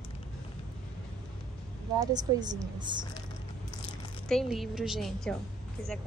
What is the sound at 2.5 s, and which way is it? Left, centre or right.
Speech, centre.